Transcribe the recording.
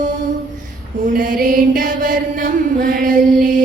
ഉണരേണ്ടവർ നമ്മളല്ലേ.